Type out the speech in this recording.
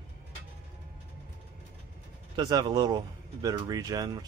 Does have a little bit of regen, which